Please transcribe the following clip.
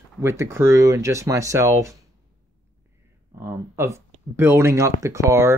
with the crew and just myself of building up the car.